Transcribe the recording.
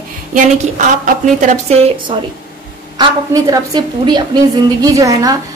यानी कि आप अपनी तरफ से पूरी अपनी ज़िंदगी जो है ना।